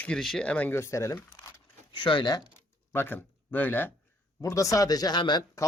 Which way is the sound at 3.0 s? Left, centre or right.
Left.